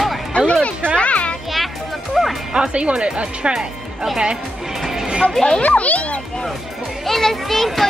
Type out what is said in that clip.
A little track? Yeah, for my car. Oh, so you want a track? Okay. Okay. And a thing for